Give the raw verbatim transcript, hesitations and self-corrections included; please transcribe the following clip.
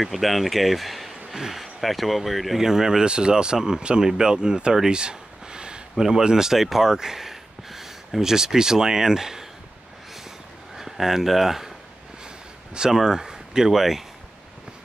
People down in the cave. Back to what we were doing. You can remember this was all something somebody built in the thirties when it wasn't a state park. It was just a piece of land and uh, summer getaway.